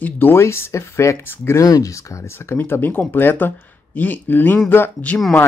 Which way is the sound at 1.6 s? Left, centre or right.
Left.